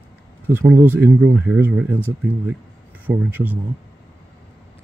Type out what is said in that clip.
Is this one of those ingrown hairs where it ends up being like 4 inches long?